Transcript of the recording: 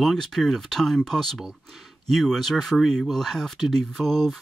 Longest period of time possible. You, as referee, will have to devolve.